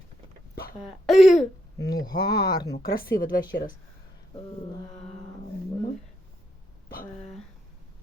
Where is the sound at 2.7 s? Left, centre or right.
Left.